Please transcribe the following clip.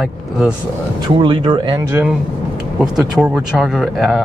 Like this 2-liter engine with the turbocharger.